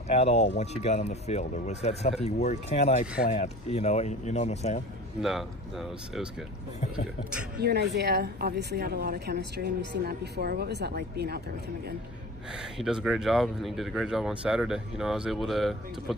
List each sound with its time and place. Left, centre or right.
0.1 s speech: left
7.5 s speech: right
12.7 s speech: centre